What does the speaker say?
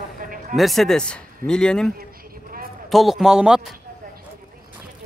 Мерседес Миллениум, толук маалымат.